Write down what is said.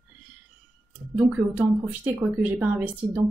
Donc autant en profiter, quoique j'ai pas investi dedans.